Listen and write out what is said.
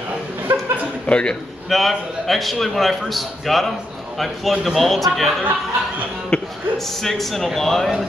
Okay. No, actually, when I first got them, I plugged them all together, 6 in a line.